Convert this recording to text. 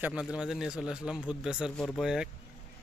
আপনাদের মাঝে নিয়ে চলে আসলাম ভূত বেচার পর্ব 1।